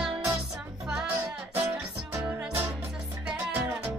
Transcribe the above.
No s'enfada, si no surra, sense espera.